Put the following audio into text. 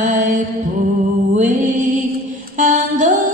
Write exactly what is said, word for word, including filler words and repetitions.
Wipe away and.